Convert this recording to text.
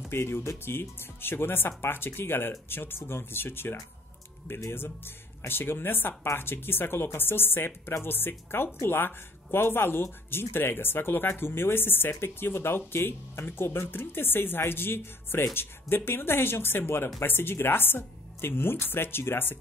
Período aqui. Chegou nessa parte aqui, galera. Tinha outro fogão aqui, deixa eu tirar. Beleza? Aí chegamos nessa parte aqui, você vai colocar seu CEP para você calcular qual o valor de entrega. Você vai colocar aqui o meu esse CEP aqui, eu vou dar OK, tá me cobrando R$ 36 de frete. Dependendo da região que você mora, vai ser de graça. Tem muito frete de graça.